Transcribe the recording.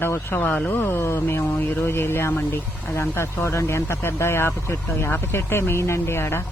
ఉత్సవాలు మేము ఈరోజు వెళ్ళామండి. అదంతా చూడండి ఎంత పెద్ద యాప చెట్టు. యాప చెట్టే మెయిన్ అండి ఆడ.